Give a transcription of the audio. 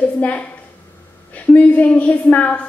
His neck, moving his mouth.